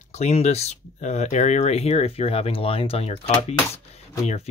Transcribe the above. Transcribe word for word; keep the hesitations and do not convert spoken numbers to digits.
Clean this uh, area right here if you're having lines on your copies when you're